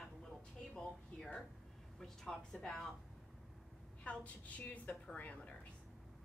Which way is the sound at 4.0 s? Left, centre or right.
Left.